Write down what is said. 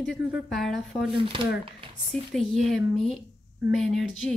Ditë më përpara folëm për si të jemi me energji.